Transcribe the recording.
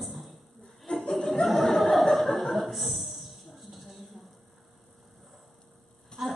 That's not it.